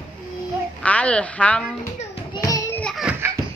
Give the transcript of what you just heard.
Alhamdulillah.